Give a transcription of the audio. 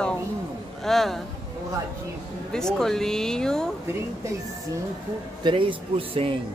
Ah. Biscolinho. 35, 3 por 100.